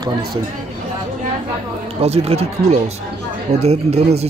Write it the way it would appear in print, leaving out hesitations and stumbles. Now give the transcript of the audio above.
Kleines Ding. Das sieht richtig cool aus. Und da hinten drin ist